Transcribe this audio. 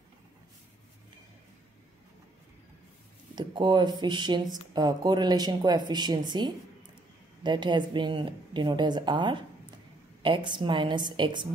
The coefficients, correlation coefficiency, that has been denoted as R, x minus x.